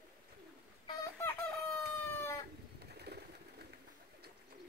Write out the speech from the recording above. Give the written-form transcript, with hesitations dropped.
(no speech)